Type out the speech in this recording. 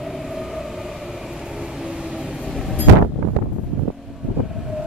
(no speech)